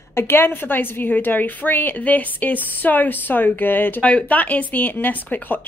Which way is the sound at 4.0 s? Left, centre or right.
Left.